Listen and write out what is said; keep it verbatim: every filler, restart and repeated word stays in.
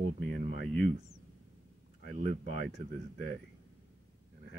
Told me in my youth, I live by to this day. And I